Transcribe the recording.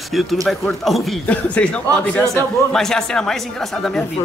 O YouTube vai cortar o vídeo. Vocês não podem ver a cena. Mas é a cena mais engraçada da minha vida.